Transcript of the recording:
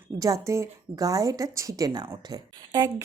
যাতে গায়ে এটা ছিটে না ওঠে। এক।